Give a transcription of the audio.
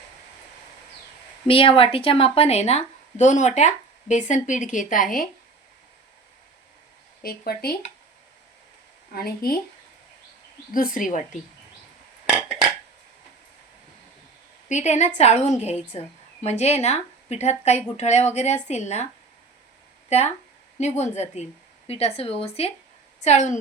मी या वाटीच्या मापाने ना 2 वाट्या बेसन पीठ घेत आहे. एक वाटी आणि ही दुसरी वाटी. पीठ आहे ना चाळून घ्यायचं, म्हणजे ना पिठात काही गुठळ्या वगैरे असतील ना त्या निघून जातील. पीठ असं व्यवस्थित चाळून.